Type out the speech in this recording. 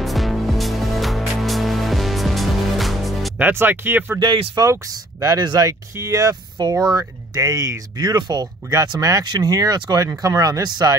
That's IKEA for days, folks. That is IKEA for days. Beautiful. We got some action here. Let's go ahead and come around this side.